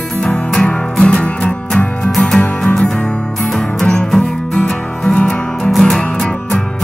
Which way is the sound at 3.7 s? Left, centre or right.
Centre.